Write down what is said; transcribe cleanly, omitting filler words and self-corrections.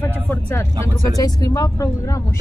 Face forțat, pentru că ți-ai schimbat programul.